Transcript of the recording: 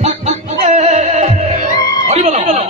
Hari bol.